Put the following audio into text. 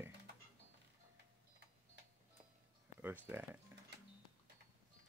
What's that?